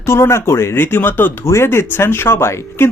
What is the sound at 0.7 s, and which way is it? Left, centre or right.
Speech, left.